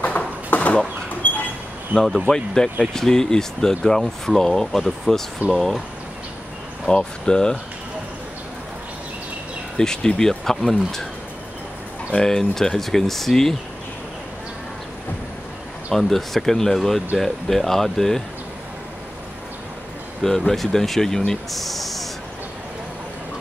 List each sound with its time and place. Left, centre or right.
0.5 s bird: left
1.2 s train: left
1.9 s speech: right
2.2 s speech: centre
6.9 s speech: centre
9.8 s speech: centre
12.2 s speech: centre
16.0 s speech: centre
20.2 s speech: centre
21.3 s spray: centre